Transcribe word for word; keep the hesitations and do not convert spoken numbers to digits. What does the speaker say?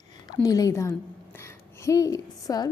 நிலைதான். ஹே சால்.